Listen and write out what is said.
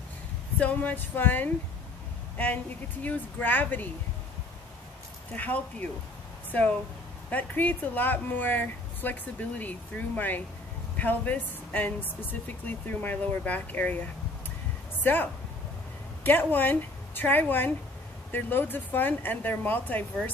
So much fun, and you get to use gravity to help you. So that creates a lot more flexibility through my pelvis and specifically through my lower back area. So get one, try one. They're loads of fun and they're multi-versatile.